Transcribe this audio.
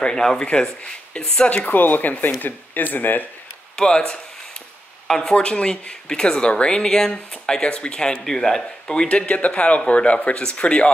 Right now because it's such a cool looking thing to, isn't it? But unfortunately, because of the rain again, I guess we can't do that. But we did get the paddleboard up, which is pretty awesome.